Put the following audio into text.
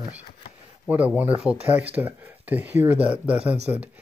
What a wonderful text to hear that sense that.